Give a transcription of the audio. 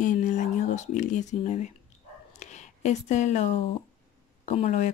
En el año 2019. Como lo había